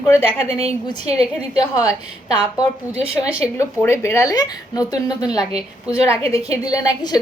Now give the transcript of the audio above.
করে দেখাতে নেই, গুছিয়ে রেখে দিতে হয়। তারপর পুজোর সময় সেগুলো পরে বেরালে নতুন নতুন লাগে। পুজোর আগে দেখিয়ে দিলে নাকি।